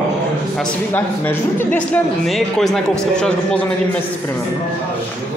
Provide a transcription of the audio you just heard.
Аз си викам, между другото 10 лева не е кой знае колко скъпо, защото аз го ползвам един месец, примерно.